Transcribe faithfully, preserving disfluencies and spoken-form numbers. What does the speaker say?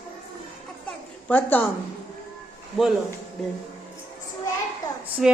પતંગ. બોલો બેન. સ્વેટર.